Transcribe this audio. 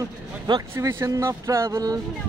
Fluctuation of travel.